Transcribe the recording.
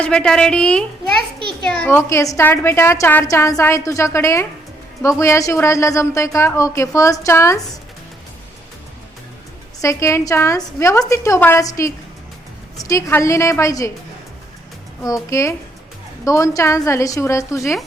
बेटा, ready? Yes, teacher. Okay, start बेटा. चार चान्स आहेत तुझ्याकडे. बघूया शिवराजला जमतोय का. Okay, first chance, second chance. व्यवस्थित ठेव बाळा स्टिक, स्टिक हल्ली नाही पाहिजे. ओके, दोन चान्स झाले शिवराज तुझे.